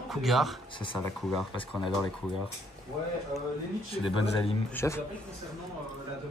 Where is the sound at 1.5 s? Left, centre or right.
Centre.